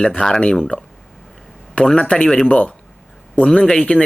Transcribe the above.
ധാരണയുമുണ്ടോ? പൊണ്ണത്തടി വരുമ്പോൾ ഒന്നും കഴിക്കുന്നില്ല.